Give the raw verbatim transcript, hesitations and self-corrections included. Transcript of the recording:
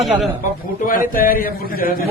પણ ફૂટવાની તૈયારી છે, ફૂટી જાય.